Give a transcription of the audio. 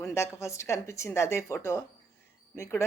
ఇందాక ఫస్ట్ కనిపించింది అదే ఫోటో మీకు కూడా.